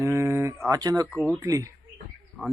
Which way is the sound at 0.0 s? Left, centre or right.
Right.